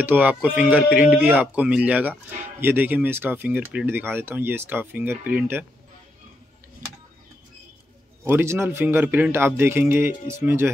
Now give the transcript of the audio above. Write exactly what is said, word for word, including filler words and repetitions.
तो आपको फिंगरप्रिंट भी आपको मिल जाएगा। ये देखिए, मैं इसका फिंगरप्रिंट दिखा देता हूँ। ये इसका फिंगरप्रिंट है, ओरिजिनल फिंगरप्रिंट आप देखेंगे इसमें जो।